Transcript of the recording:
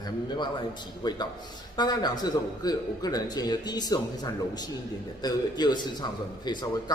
还没办法让你体会到。那两次的时候，我个人建议，第一次我们可以唱柔性一点点，第二次唱的时候，你可以稍微刚。